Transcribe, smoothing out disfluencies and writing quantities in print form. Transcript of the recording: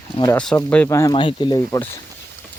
અમારે અશોકભાઈ પાસે માહિતી લેવી પડશે.